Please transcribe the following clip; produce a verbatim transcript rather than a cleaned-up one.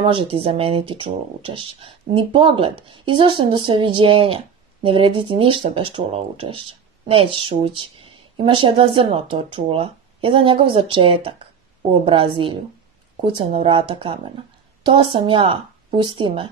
Može ti zameniti čulo učešća. Ni pogled, izoštren do sveviđenja. Ne vredi ti ništa bez čula učešća. Nećeš ući. Imaš jedva zrno to čula, jedan njegov začetak u obrazilju. Kucam na vrata kamena. To sam ja, pusti me.